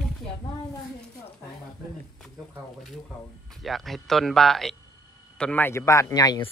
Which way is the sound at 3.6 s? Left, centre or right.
Centre.